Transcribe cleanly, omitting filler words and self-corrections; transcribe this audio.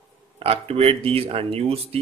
Activate these and use